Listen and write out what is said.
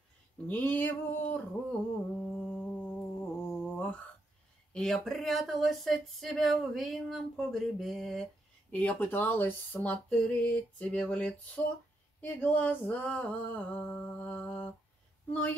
ни в руах. Я пряталась от тебя в винном погребе, и я пыталась смотреть тебе в лицо и глаза. Но